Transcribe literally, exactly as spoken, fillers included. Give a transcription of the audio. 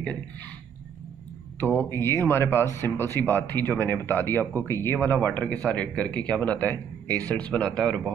है जी। तो ये हमारे पास सिंपल सी बात थी जो मैंने बता दी आपको कि ये वाला वाटर के साथ रिएक्ट करके क्या बनाता है, एसिड्स बनाता है और बहुत।